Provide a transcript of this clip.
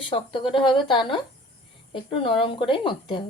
শক্ত করে হবে তা নয়, একটু নরম করেই মাখতে হবে।